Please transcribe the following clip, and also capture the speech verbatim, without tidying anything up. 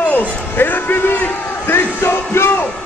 Et le public des champions.